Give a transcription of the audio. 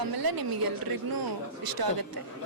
ಆಮೇಲೆ ನಿಮಗೆಲ್ರಿಗೂ ಇಷ್ಟ ಆಗುತ್ತೆ.